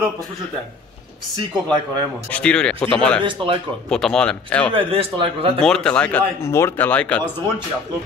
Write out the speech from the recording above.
Poslušajte. Vsi koliko lajkov rabimo? 4 ure, po tamalem. 200 lajkov. Po tamalem, evo. 4 ure 200 lajkov, zdaj morate lajkat, morate lajkat. Pa zvonček,